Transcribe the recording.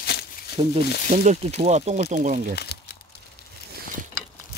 변들도 좋아. 동글동글한 게.